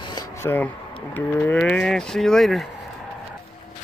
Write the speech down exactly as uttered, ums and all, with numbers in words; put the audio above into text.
So, see you later.